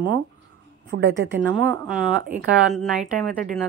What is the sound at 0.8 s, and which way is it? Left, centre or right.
Speech, right.